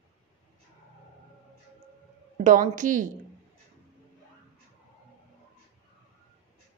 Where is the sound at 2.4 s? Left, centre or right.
Right.